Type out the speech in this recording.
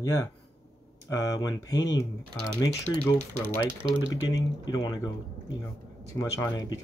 Yeah, when painting, make sure you go for a light coat in the beginning. You don't want to go, too much on it.